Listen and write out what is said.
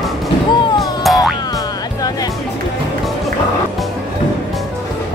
うわー、残念。